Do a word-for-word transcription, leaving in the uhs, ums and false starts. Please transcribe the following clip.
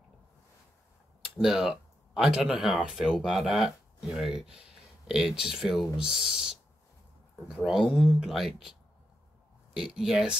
Now, I don't know how I feel about that. You know, it just feels wrong. Like, it, yes,